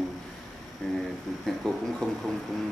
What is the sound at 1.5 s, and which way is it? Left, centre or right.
Speech, centre.